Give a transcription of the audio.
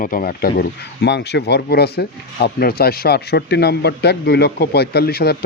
অন্যতম একটা গরু, মাংসে ভরপুর আছে। আপনার 468 নাম্বার ট্যাগ, 2,45,000।